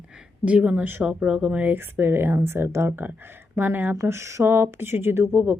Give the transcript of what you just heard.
জীবনে সব রকমের এক্সপেরিয়েন্সের দরকার। মানে আপনার সব কিছু যদি উপভোগ।